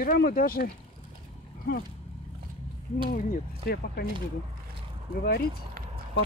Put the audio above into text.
Вчера мы даже... Ну нет, это я пока не буду говорить.